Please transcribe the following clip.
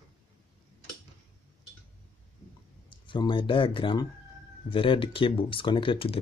From my diagram, the red cable is connected to the